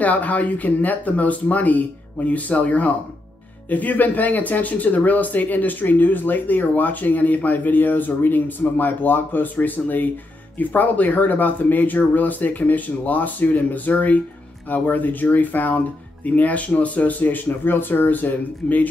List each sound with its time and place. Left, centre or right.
0.0 s speech: left